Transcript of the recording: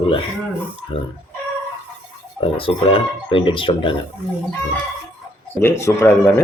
இல்லை. சூப்பராக பெயிண்ட் அடிச்சுட்டு வந்துட்டாங்க. இது சூப்பராக இருக்குதானே?